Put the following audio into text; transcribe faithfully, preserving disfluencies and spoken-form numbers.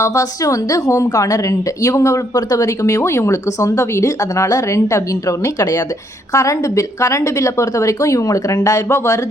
First வந்து ஹோம்க்கான rent. இவங்க பொறுத்த வரைக்குமே இவங்களுக்கு சொந்த வீடு, அதனால் ரெண்ட் அப்படின்ற ஒன்றே கிடையாது. Current bill, current பில்லை பொறுத்த வரைக்கும் இவங்களுக்கு ரெண்டாயிரம் ரூபாய் வருது.